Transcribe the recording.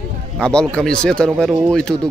Na bola, camiseta número 8 do